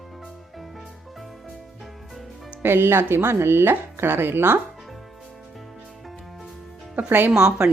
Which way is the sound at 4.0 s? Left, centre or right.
Right.